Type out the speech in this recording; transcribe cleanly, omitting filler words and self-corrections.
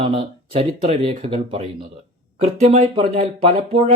ചരിത്രരേഖകൾ പറയുന്നത്. കൃത്യമായി പറഞ്ഞാൽ പലപ്പോഴായി.